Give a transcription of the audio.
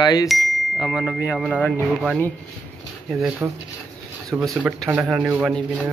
Guys अमन अभी यहाँ बना रहा है नींबू पानी। ये देखो सुबह सुबह ठंडा ठंडा नींबू पानी पीने में।